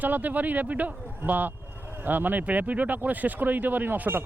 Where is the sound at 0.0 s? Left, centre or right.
Right.